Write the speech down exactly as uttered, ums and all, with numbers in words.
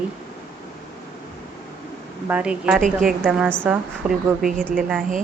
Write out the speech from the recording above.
बारीक बारीक एकदम असं फुलगोबी घेतलेला आहे.